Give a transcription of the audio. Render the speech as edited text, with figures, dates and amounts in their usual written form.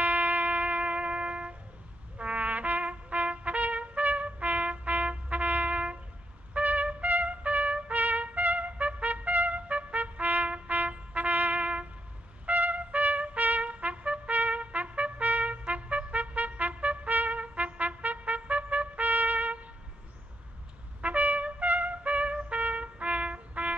(no speech)